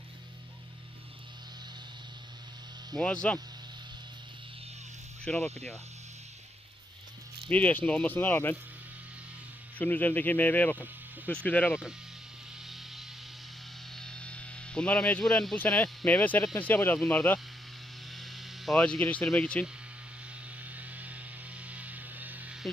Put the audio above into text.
Muazzam. Şuna bakın ya. 1 yaşında olmasına rağmen şunun üzerindeki meyveye bakın. Püsküllere bakın. Bunlara mecburen bu sene meyve seyretmesi yapacağız bunlarda. Ağacı geliştirmek için.